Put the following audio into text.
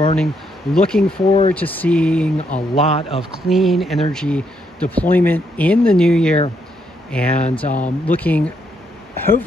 Burning. Looking forward to seeing a lot of clean energy deployment in the new year, and looking